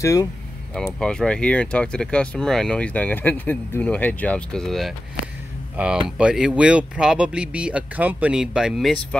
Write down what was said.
I'm gonna pause right here and talk to the customer. I know he's not gonna do no head jobs because of that. But it will probably be accompanied by Misfi